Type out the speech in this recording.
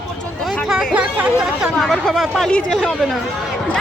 ওই থাক থাক থাক থাক থাক, আবার বাবা পালিয়ে যেতে হবে না।